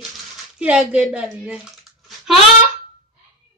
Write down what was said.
He had good night today. Huh?